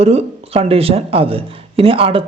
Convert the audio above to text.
ഒരു കണ്ടീഷൻ അത്. ഇനി അടുത്ത